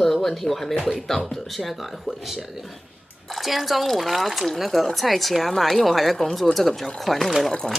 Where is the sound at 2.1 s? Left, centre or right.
Centre.